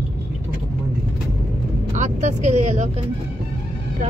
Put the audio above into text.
इथून पण बंद आहे. आत्ताच केलं या लोकांनी.